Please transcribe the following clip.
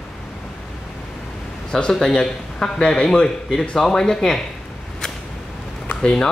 Sản xuất tại Nhật, HD70, kỹ thuật số mới nhất nha. Thì nó.